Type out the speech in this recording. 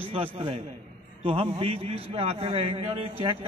स्वस्थ रहे। तो हम बीच बीच में आते रहेंगे और ये चेक।